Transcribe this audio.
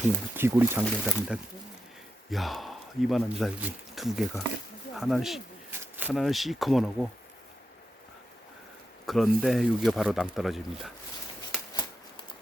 정말 기골이 장대합니다. 이야, 이만합니다. 여기 두 개가 하나는 시커먼하고. 그런데 여기가 바로 낭떠러지입니다.